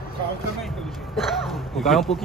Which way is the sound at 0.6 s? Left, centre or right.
Centre.